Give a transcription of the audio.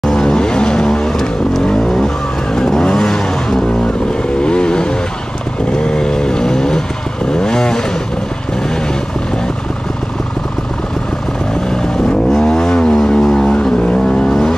(no speech)